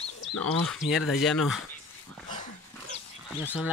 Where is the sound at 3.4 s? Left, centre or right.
Centre.